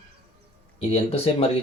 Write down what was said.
ఇది ఎంతసేపు.